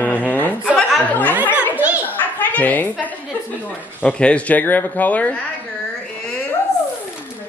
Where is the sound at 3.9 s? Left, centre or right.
Centre.